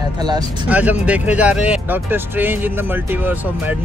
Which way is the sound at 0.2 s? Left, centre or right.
Centre.